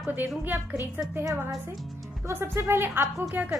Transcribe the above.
आपको दे दूंगी, आप खरीद सकते हैं वहां से। तो सबसे पहले आपको क्या करना